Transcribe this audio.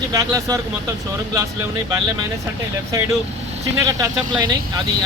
Back glass వరకు మొత్తం showroom గ్లాసులే ఉన్నాయి. బండ్లే మైనస్ అంటే లెఫ్ట్ సైడ్ చిన్నగా టచ్ అప్లు అయినాయి, అది.